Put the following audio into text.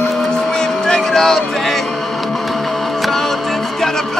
We've been drinking all day, so Tim's gotta